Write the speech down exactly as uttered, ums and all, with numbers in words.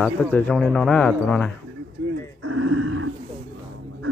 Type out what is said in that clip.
Tôi chỉ trong lên nó đó tụi nó này.